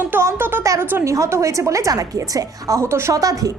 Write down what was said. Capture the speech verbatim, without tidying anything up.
অন্তত তেরো জন নিহত হয়েছে বলে জানা গিয়েছে, আহত শতাধিক।